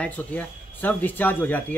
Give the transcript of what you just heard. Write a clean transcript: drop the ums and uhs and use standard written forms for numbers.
Lights होती है सब डिस्चार्ज हो जाती है।